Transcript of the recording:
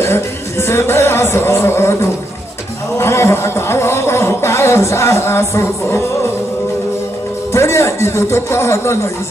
Ìṣe pé àsọdùn àwọn àgbà wọn mọ̀ pa ọ̀ṣà ṣòfò. Torí ẹ̀ ìbò tó kọ́ ọ̀nà lọ yìí.